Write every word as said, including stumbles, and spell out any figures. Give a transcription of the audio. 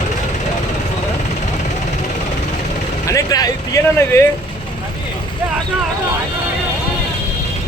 అనే తీయనన్న ఇది.